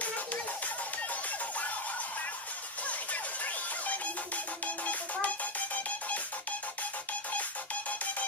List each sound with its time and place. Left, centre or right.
2.9 s music: left